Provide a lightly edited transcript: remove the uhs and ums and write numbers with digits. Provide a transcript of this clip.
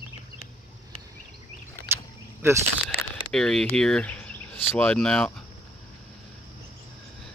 This area here sliding out.